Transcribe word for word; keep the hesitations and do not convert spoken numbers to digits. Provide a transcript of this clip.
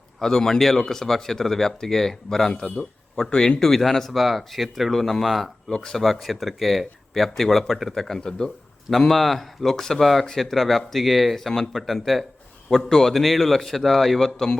ಅದು ಮಂಡ್ಯ ಲೋಕಸಭಾ ಕ್ಷೇತ್ರದ ವ್ಯಾಪ್ತಿಗೆ ಬರೋಂಥದ್ದು. ಒಟ್ಟು ಎಂಟು ವಿಧಾನಸಭಾ ಕ್ಷೇತ್ರಗಳು ನಮ್ಮ ಲೋಕಸಭಾ ಕ್ಷೇತ್ರಕ್ಕೆ ವ್ಯಾಪ್ತಿಗೆ ಒಳಪಟ್ಟಿರ್ತಕ್ಕಂಥದ್ದು. ನಮ್ಮ ಲೋಕಸಭಾ ಕ್ಷೇತ್ರ ವ್ಯಾಪ್ತಿಗೆ ಸಂಬಂಧಪಟ್ಟಂತೆ ಒಟ್ಟು ಹದಿನೇಳು ಲಕ್ಷದ ಐವತ್ತೊಂಬತ್ತು.